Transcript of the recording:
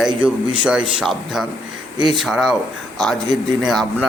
ব্যয়যোগ বিষয়ে সাবধান। এছাড়াও আজকের দিনে আপনার।